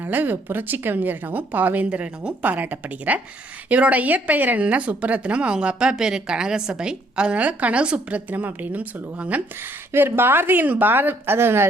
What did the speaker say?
இவர் புரட்சி கவிஞர் எனவும் பாவேந்தர் எனவும் பாராட்டப்படுகிறார். இவரோட இயற்பெயர் என்னன்னா சுப்புரத்னம். அவங்க அப்பா பேர் கனகசபை, அதனால கனக சுப்புரத்னம் அப்படின்னு சொல்லுவாங்க. இவர் பாரதியின்